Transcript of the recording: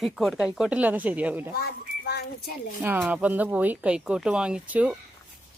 കൈക്കോട്ടില്ലാതെ ശരിയാവൂല. ആ, അപ്പം ഇന്ന് പോയി കൈക്കോട്ട് വാങ്ങിച്ചു.